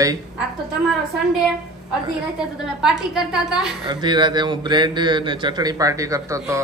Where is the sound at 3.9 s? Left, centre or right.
Centre.